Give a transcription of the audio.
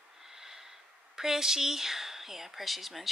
Preshy. Yeah, Preshy's been